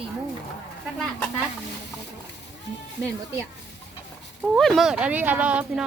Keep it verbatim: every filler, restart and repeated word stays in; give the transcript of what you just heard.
สี่โมงตักละตัก แม่นบ่เตี้ย โอ้ยมืดอะไรอะรอพี่น้อง.